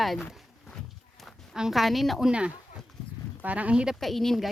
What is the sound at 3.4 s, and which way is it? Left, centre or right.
Speech, right.